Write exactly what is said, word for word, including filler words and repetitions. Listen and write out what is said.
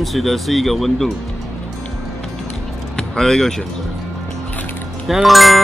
持的是一个温度，还有一个选择。